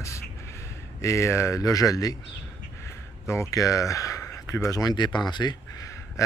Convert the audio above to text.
Et là, je l'ai. Donc, plus besoin de dépenser.